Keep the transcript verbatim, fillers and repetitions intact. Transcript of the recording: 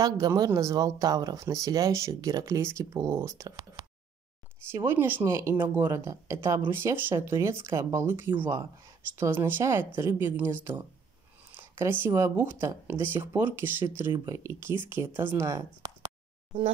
Так Гомер назвал тавров, населяющих Гераклейский полуостров. Сегодняшнее имя города – это обрусевшее турецкое Балык-Юва, что означает «рыбье гнездо». Красивая бухта до сих пор кишит рыбой, и киски это знают. В